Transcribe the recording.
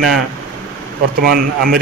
ବର୍ତ୍ତମାନ।